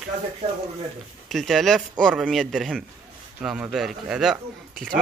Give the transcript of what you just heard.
3400 درهم. اللهم بارك. هذا.